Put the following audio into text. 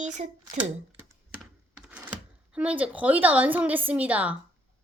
한번 이제 거의 다 완성됐습니다.